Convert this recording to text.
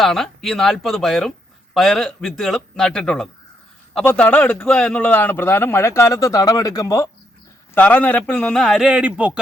ആണ് ഈ 40 പയറ് വിത്തുകളും നട്ടിട്ടുള്ളത്. അപ്പോൾ തടം എടുക്കുക എന്നുള്ളതാണ് പ്രധാനം. മഴക്കാലത്ത് തടമെടുക്കുമ്പോൾ തറനിരപ്പിൽ നിന്ന് അരയടി.